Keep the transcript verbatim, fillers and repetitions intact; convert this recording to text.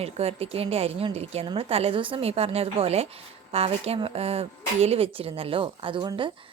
മെഴുക്കുവരട്ടിക്ക് വേണ്ടി അരിഞ്ഞുകൊണ്ടിരിക്കുക. നമ്മൾ തലേദിവസം ഈ പറഞ്ഞതുപോലെ പാവയ്ക്ക തീയൽ വെച്ചിരുന്നല്ലോ, അതുകൊണ്ട്.